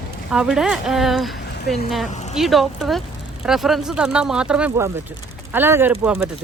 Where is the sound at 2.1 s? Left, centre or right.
Centre.